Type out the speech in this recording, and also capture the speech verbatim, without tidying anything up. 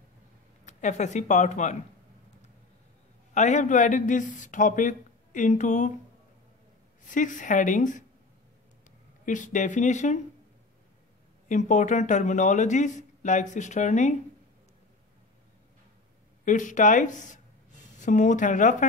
F S C Part one. I have divided this topic into six headings: its definition, important terminologies like cisternae, its types, smooth and rough.